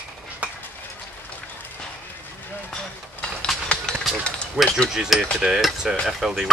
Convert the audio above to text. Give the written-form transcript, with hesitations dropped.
We're judges here today at FLD.